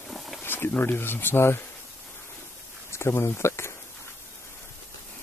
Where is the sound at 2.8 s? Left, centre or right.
Left.